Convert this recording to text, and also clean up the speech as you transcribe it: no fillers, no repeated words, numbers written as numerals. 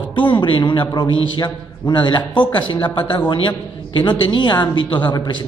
Costumbre en una provincia, una de las pocas en la Patagonia, que no tenía ámbitos de representación.